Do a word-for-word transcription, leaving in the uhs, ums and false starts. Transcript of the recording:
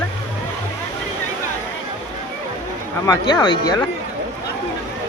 આમાં ક્યાં આવી ગયા?